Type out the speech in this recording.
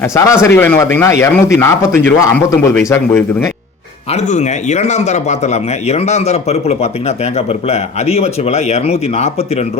சராசரி விலைன்னு பார்த்தீங்கன்னா 245 ரூபா 59 பைசாக்கும் போயிருக்குதுங்க. அடுத்ததுங்க இரண்டாம் தர பார்த்தலாமுங்க. இரண்டாம் தர பருப்பில் பார்த்தீங்கன்னா தேங்காய் பருப்பில் அதிகபட்ச விலை 242.